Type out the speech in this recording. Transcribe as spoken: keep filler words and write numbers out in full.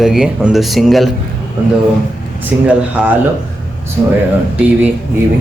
ಹಾಗಾಗಿ ಒಂದು ಸಿಂಗಲ್ ಒಂದು ಸಿಂಗಲ್ ಹಾಲು, so T V ಗಿವಿ.